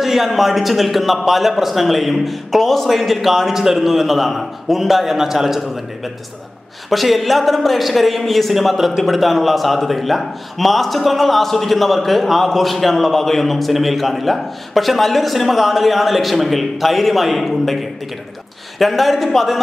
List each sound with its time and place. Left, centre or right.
0.0 s a man's voice: centre
6.9 s a man's voice: centre